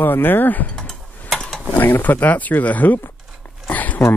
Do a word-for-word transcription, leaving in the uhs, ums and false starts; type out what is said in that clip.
On there. I'm gonna put that through the hoop. Or